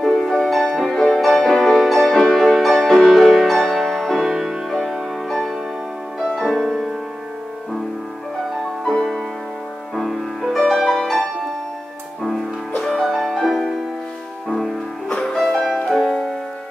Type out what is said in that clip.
(no speech)